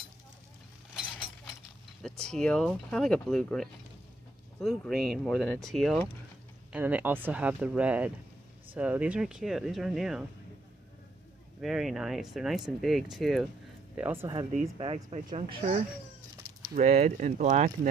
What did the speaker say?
The teal, kind of like a blue-green more than a teal. And then they also have the red. So these are cute. These are new. Very nice. They're nice and big too. They also have these bags by Juncture, red and black.